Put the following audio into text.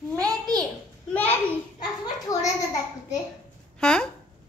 मैं भी। थोड़ा सा दाखवते। হ্যাঁ।